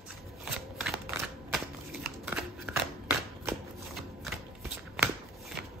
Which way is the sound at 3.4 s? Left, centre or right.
Centre.